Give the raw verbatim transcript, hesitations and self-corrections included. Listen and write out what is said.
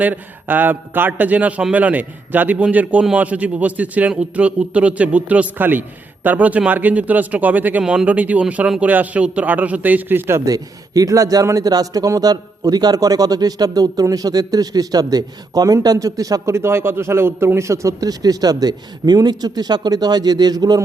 আহ, কার্টাজেনা সম্মেলনে জাতিপুঞ্জের কোন মহাসচিব উপস্থিত ছিলেন? উত্তর উত্তর হচ্ছে বুত্রোস খালি। তারপর হচ্ছে মার্কিন যুক্তরাষ্ট্র কবে থেকে মনরো নীতি অনুসরণ করে আসছে? উত্তর আঠারোশো তেইশ খ্রিস্টাব্দে। হিটলার জার্মানিতে রাষ্ট্র ক্ষমতার অধিকার করে কত খ্রিস্টাব্দে? উত্তর উনিশশো তেত্রিশ খ্রিস্টাব্দে। কমিন্টার্ন চুক্তি স্বাক্ষরিত হয় কত সালে? উত্তর উনিশশো ছত্রিশ খ্রিস্টাব্দে। মিউনিক চুক্তি স্বাক্ষরিত হয় যে দেশগুলোর।